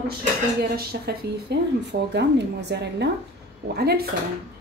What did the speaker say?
رش شوية رشة خفيفة من فوقها من الموزاريلا وعلى الفرن.